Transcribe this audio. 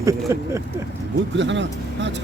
뭐 그래 하나.